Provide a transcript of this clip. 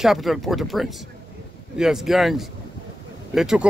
Capital, Port-au-Prince. Yes, gangs. They took